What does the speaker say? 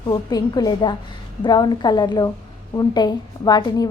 Pink లేదా brown కలర్లో ఉంటే వాటిని.